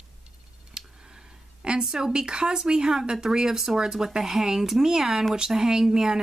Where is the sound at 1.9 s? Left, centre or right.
Right.